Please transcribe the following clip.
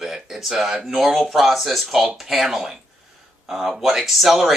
Bit. It's a normal process called paneling. What accelerates